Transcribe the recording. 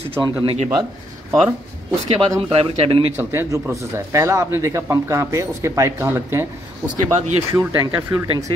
Switch on करने के बाद, और उसके बाद हम ड्राइवर कैबिन में चलते हैं। जो प्रोसेस है, पहला आपने देखा पंप कहाँ पे है, उसके पाइप कहाँ लगते हैं, उसके बाद ये फ्यूल टैंक है, फ्यूल टैंक से।